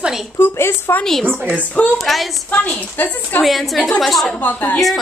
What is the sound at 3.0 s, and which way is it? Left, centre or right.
Speech, left.